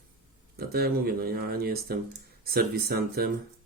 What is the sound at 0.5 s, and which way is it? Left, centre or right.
Speech, right.